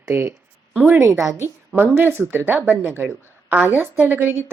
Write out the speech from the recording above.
ಮೂರನೆಯದಾಗಿ ಮಂಗಳಸೂತ್ರದ ಬಣ್ಣಗಳು. ಆಯಾ ಸ್ಥಳಗಳಿಗೆ.